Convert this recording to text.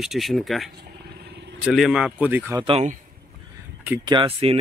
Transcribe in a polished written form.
Station का है। चलिए मैं आपको दिखाता हूँ कि क्या सीन।